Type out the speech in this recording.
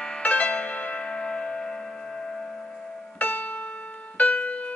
(no speech)